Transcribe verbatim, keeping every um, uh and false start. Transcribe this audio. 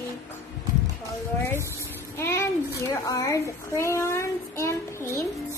Colors. And here are the crayons and paint.